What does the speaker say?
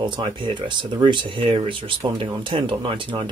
IP address. So the router here is responding on 10.99.